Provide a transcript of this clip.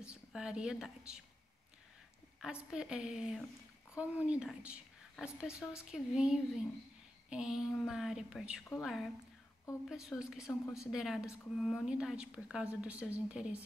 Variedade. Comunidade. As pessoas que vivem em uma área particular ou pessoas que são consideradas como uma unidade por causa dos seus interesses.